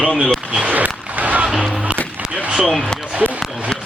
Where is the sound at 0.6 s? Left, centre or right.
Right.